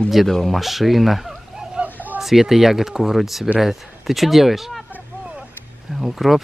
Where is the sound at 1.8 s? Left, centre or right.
Right.